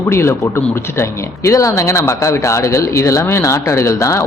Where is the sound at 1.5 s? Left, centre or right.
Left.